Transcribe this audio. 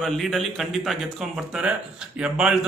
ಲೀಡಲ್ಲಿ ಖಂಡಿತ ಗೆದ್ಕೊಂಡ್ ಬರ್ತಾರೆ. ಹೆಬ್ಬಾಳದ.